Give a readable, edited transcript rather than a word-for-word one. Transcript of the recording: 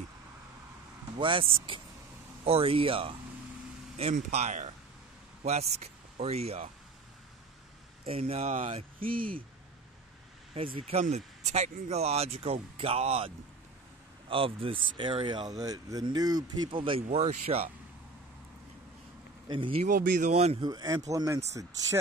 Wesk Oria Empire. Wesk Oria. And he has become the technological god of this area, the new people they worship. And he will be the one who implements the chip.